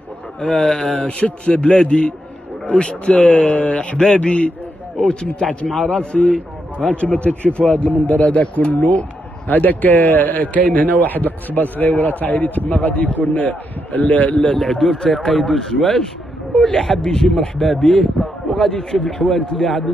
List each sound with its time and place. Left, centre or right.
0.4 s a man's voice: left
1.7 s a man's voice: centre
6.9 s a man's voice: left
7.9 s a man's voice: left
8.3 s a man's voice: left
9.5 s a man's voice: left
14.5 s a woman's voice: centre
17.8 s a sound: centre
18.6 s speech: centre